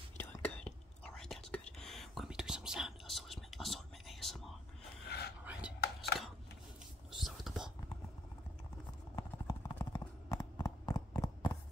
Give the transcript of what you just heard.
You're doing good. Alright, that's good. I'm gonna be doing some sound assortment ASMR. Alright, let's go. Let's start with the ball.